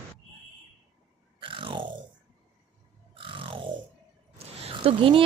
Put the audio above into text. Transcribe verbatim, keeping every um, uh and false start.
তো ঘি নিয়ে।